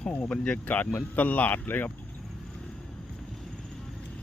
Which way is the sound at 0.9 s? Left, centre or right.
Left.